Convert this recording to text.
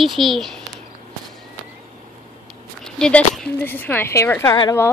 Dude, this is my favorite car out of all.